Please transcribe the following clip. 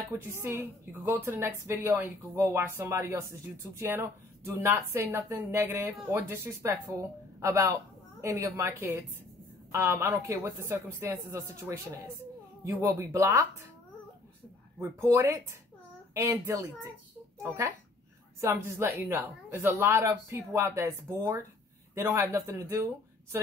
What you see, you can go to the next video and you can go watch somebody else's YouTube channel. Do not say nothing negative or disrespectful about any of my kids. I don't care what the circumstances or situation is. You will be blocked, reported, and deleted. Okay? So I'm just letting you know. There's a lot of people out there that's bored. They don't have nothing to do. So